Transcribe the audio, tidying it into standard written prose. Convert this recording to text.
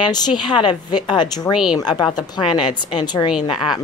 And she had a dream about the planets entering the atmosphere.